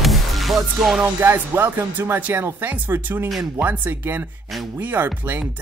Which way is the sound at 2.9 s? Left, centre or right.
Right.